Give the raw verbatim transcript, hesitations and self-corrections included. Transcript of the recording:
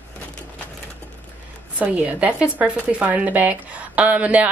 So yeah, that fits perfectly fine in the back. Um, now.